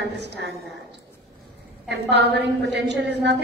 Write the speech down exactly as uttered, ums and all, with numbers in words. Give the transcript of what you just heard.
Understand that. Empowering potential is nothing.